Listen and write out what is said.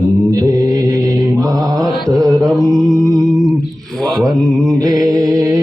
Vande Mataram, Vande.